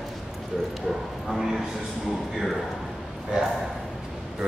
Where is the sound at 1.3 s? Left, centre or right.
Centre.